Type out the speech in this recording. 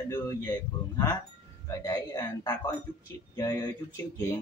Đưa về phường hết rồi để người ta có chút xíu chơi chút xíu chuyện.